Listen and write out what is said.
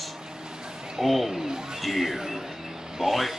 Oh dear, my